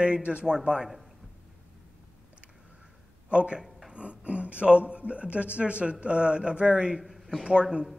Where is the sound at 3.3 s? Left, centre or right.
Right.